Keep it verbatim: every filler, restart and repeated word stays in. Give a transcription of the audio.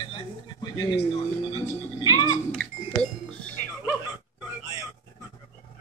Mm, clicks.